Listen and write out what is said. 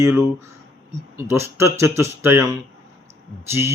దుష్ట చతుష్టయం.